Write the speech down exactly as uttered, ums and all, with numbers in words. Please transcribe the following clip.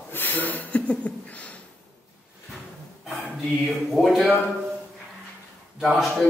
Die rote Darstellung.